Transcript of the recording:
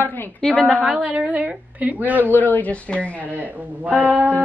Pink. Even the highlighter there. Pink. We were literally just staring at it. What?